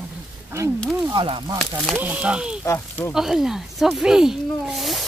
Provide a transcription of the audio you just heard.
Ay, no. A la maca, mira cómo está. Ah, Hola, Sofi. No.